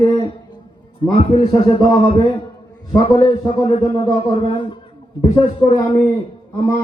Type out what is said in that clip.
মাহফিল শেষে দোয়া হবে, সকলে সকলের জন্য দোয়া করবেন। বিশেষ করে আমি আমার।